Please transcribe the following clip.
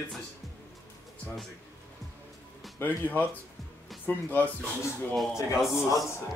40. 20. Belgi hat 35 Stück geraucht. Digga, also 20.